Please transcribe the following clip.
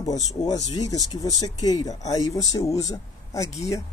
ou as vigas que você queira. Aí você usa a guia.